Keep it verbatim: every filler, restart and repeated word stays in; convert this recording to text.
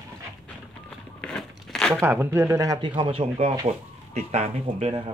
ก็ฝากเพื่อนๆด้วยนะครับ ที่เข้ามาชมก็กดติดตามให้ผมด้วยนะครับ